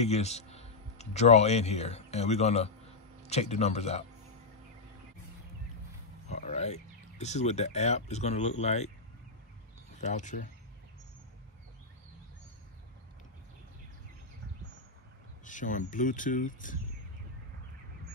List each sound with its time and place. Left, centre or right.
0.0 s speech: centre
6.2 s speech: centre
9.9 s speech: left
15.4 s speech: left